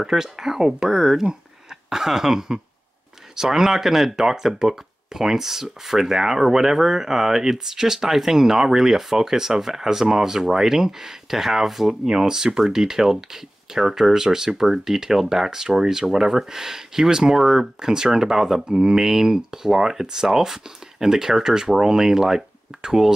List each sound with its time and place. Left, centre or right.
0.0 s speech: centre
17.7 s speech: centre